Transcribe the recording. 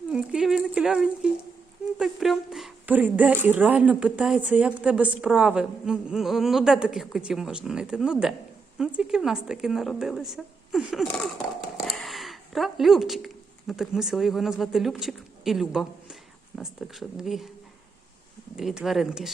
Який він клявенький. Ну, так прям прийде і реально питається, як в тебе справи. Ну де таких котів можна знайти? Ну де? Ну тільки в нас такі народилися. Любчик. Ми так мусили його назвати Любчик і Люба. У нас так що дві тваринки.